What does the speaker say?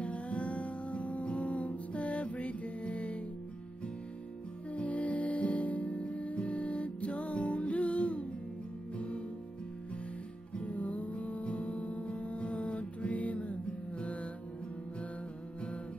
Counts every day. Don't lose your dreamer.